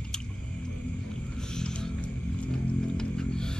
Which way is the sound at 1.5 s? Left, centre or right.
Left.